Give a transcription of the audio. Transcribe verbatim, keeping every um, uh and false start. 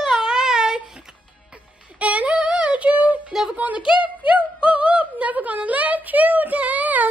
lie and hurt you. Never gonna give you up, never gonna let you down.